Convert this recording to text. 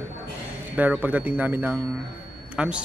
Pero pagdating namin ng